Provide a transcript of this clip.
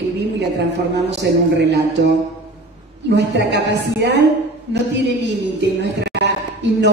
Escribimos y la transformamos en un relato. Nuestra capacidad no tiene límite, nuestra innovación.